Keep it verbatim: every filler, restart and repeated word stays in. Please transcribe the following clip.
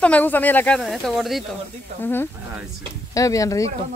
Esto me gusta a mí la carne, esto gordito. Uh-huh. Ay, sí. Es bien rico.